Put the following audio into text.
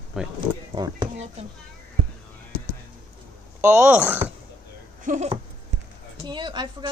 Wait, hold on. I'm looking. Ugh! Can you? I forgot.